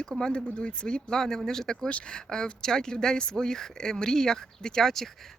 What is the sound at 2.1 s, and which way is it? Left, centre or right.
Speech, centre.